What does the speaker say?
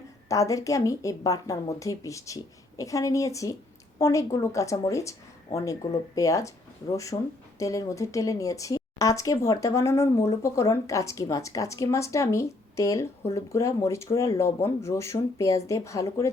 তাদেরকে আমি এই বাটনার মধ্যেই পিষছি। এখানে নিয়েছি অনেকগুলো কাঁচামরিচ, অনেকগুলো পেঁয়াজ, রসুন তেলের মধ্যে টেলে নিয়েছি। আজকে ভর্তা বানানোর মূল উপকরণ কাচকি মাছ। কাচকি মাছটা আমি তেল, হলুদ গুঁড়া, মরিচ গুঁড়া, লবণ, রসুন, পেঁয়াজ দিয়ে ভালো করে